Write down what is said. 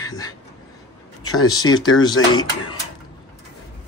Trying to see if there's a